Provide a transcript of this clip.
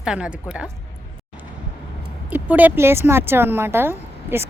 అది కూడా. ఇప్పుడే ప్లేస్ మార్చాం అనమాట. ఇసుక.